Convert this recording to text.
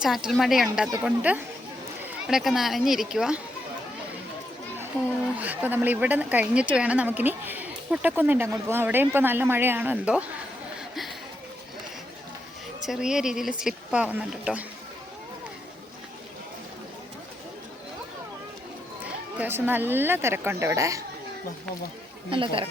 ചാറ്റൽ മഴയുണ്ട്, അതുകൊണ്ട് ഇവിടെയൊക്കെ നനഞ്ഞിരിക്കുക. അപ്പോൾ നമ്മളിവിടെ കഴിഞ്ഞിട്ട് വേണം നമുക്കിനി മുട്ടക്കുന്നിന്റെ അങ്ങോട്ട് പോകാം. അവിടെയും ഇപ്പോൾ നല്ല മഴയാണോ എന്തോ, ചെറിയ രീതിയിൽ സ്ലിപ്പാവുന്നുണ്ട് കേട്ടോ. അത്യാവശ്യം നല്ല തിരക്കുണ്ട് ഇവിടെ, നല്ല തിരക്ക്.